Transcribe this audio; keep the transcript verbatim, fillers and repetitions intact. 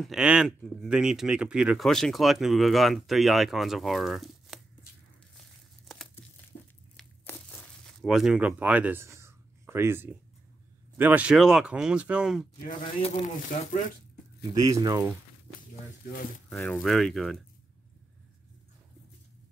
And they need to make a Peter Cushing collection. We've got the three icons of horror. Wasn't even gonna buy this. Crazy. They have a Sherlock Holmes film? Do you have any of them on separate? These, no. That's good. I know, very good.